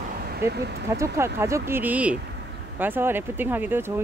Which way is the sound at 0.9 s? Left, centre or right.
Centre.